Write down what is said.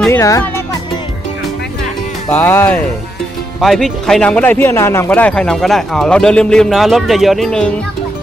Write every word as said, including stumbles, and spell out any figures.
นี่นะ ไป ไปพี่ใครนำก็ได้พี่อนานำก็ได้ใครนำก็ได้อ่าเราเดินริมๆนะรถจะเยอะนิดนึง